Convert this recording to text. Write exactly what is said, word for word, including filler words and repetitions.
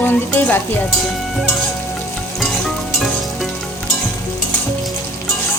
ফোড়ন দিতেই বাকি আছে।